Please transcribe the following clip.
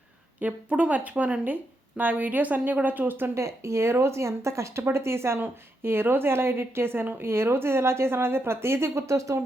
ఎప్పుడూ మర్చిపోనండి. నా వీడియోస్ అన్నీ కూడా చూస్తుంటే ఏ రోజు ఎంత కష్టపడి తీశాను, ఏ రోజు ఎలా ఎడిట్ చేశాను, ఏ రోజు ఎలా చేశాను అనేది ప్రతిదీ గుర్తొస్తూ.